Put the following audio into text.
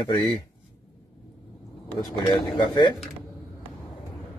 Aí, 2 colheres de café.